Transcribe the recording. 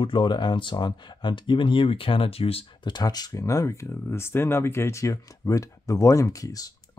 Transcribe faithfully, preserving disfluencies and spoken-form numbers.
Bootloader and so on. And even here we cannot use the touchscreen. No? We can still navigate here with the volume keys.